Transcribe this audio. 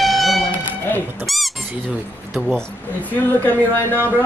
Hey. What the f is he doing with the wall? If you look at me right now, bro.